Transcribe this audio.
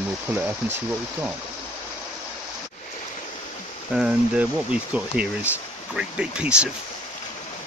We'll pull it up and see what we've got. And what we've got here is a great big piece of